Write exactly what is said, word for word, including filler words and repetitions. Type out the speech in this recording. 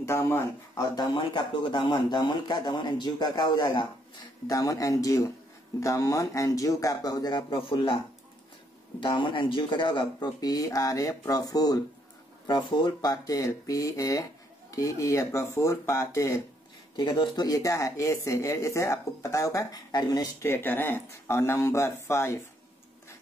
दमन, और दमन का आप लोग दमन, दमन का दमन एंड दीव का क्या हो जाएगा? दमन and Diu, Daman and Diu का आपका हो जाएगा प्रफुल्ला। दमन एंड दीव का क्या होगा? P R A Praful, Praful Patel, P A T E A Praful Patel. ठीक है दोस्तों, ये क्या है? ए से, ए से आपको पता होगा एडमिनिस्ट्रेटर है। और नंबर फाइव।